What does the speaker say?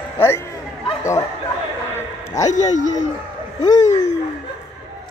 Ay. Ay, ay, ay. Uy.